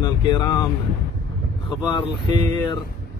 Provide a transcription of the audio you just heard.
الكرام، اخبار الخير.